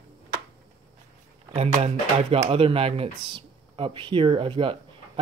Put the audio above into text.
And then I've got other magnets up here. I